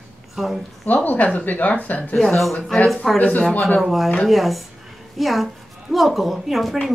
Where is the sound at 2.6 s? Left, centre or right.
Centre.